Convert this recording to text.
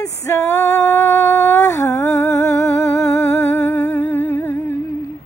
Sun.